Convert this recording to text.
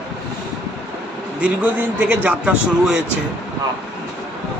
দীর্ঘদিন থেকে যাত্রা শুরু হয়েছে।